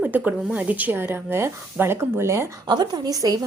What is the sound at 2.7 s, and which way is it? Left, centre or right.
Speech, right.